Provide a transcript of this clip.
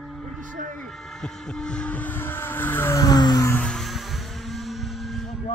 What'd you say?